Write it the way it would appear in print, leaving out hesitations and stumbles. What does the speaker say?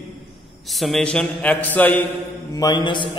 Summation xi minus.